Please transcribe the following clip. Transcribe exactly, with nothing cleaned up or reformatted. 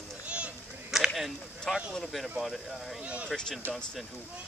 And talk a little bit about it, uh, you know, Christian Dunstan, who